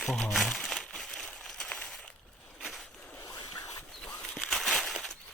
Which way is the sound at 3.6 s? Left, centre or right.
Left.